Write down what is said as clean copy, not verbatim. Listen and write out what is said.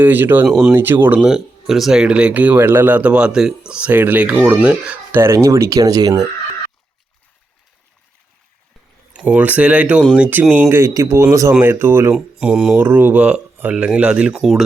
ഉപയോഗിച്ചിട്ട് ഒന്നിച്ച് കൊടുന്ന് ഒരു സൈഡിലേക്ക്, വെള്ളമില്ലാത്ത ഭാഗത്ത് സൈഡിലേക്ക് കൊടുന്ന് തെരഞ്ഞു പിടിക്കുകയാണ് ചെയ്യുന്നത്. ഹോൾസെയിലായിട്ട് ഒന്നിച്ച് മീൻ കയറ്റി പോകുന്ന സമയത്ത് പോലും 300 രൂപ അല്ലെങ്കിൽ അതിൽ കൂടുതൽ.